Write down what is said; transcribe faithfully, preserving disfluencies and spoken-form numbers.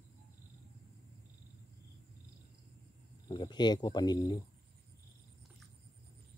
มันก็เพ่กว่าปลานิลอยู่